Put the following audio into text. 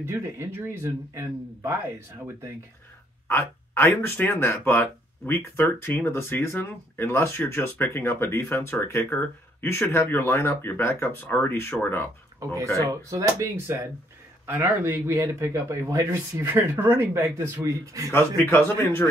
Due to injuries and byes, I would think. I understand that, but week 13 of the season, unless you're just picking up a defense or a kicker, you should have your lineup, your backups already shored up. Okay, so that being said, on our league, we had to pick up a wide receiver and a running back this week. Because of injury.